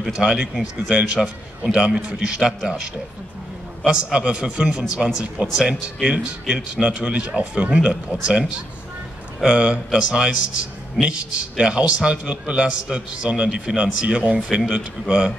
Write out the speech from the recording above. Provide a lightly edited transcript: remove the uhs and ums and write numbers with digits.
Beteiligungsgesellschaft und damit für die Stadt darstellt. Was aber für 25% gilt, gilt natürlich auch für 100%. Das heißt, nicht der Haushalt wird belastet, sondern die Finanzierung findet über